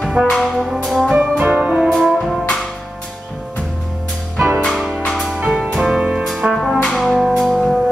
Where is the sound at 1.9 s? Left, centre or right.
Centre.